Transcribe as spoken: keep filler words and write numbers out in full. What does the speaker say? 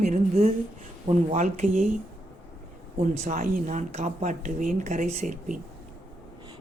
இருந்து உன் வாழ்க்கையை உன் சாயி நான் காப்பாற்றுவேன், கரை சேர்ப்பேன்.